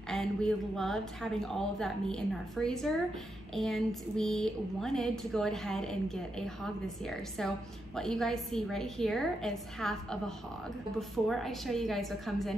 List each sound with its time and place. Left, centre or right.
0.1 s speech: centre